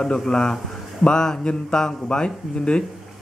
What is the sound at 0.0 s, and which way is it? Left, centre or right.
A man's voice, left.